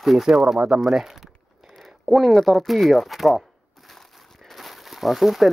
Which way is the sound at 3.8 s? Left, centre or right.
Centre.